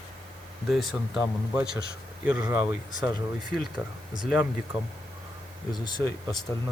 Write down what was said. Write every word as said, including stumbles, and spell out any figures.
Десь он там, он, бачиш, і ржавий сажевий фільтр з лямбдиком і з усією остальною.